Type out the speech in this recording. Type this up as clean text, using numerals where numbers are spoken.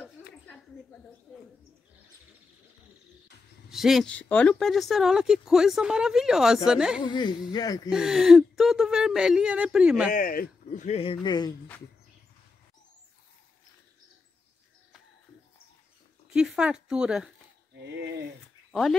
Gente, olha o pé de acerola, que coisa maravilhosa, né? Tudo vermelhinha, né, prima? É, vermelho. Que fartura. É. Olha.